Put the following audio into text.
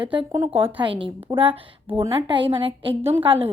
তো কোনো কথাই নেই, পুরা ভোনাটাই মানে একদম কালো।